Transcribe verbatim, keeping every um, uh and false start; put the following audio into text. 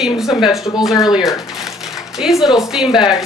Steamed some vegetables earlier. These little steam bags.